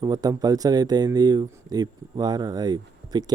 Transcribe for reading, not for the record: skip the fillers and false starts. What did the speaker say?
మొత్తం పల్చగా అయితే అయింది ఈ వార.